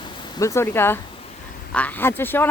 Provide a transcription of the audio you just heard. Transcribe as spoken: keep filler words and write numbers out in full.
물소리가 아주 시원합니다.